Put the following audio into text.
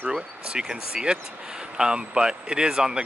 Through it so you can see it, but it is on the